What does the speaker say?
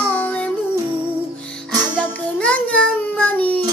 Olehmu, agar kenangan manis.